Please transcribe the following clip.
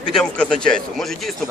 Підемо в казначейство. Може, дійсно.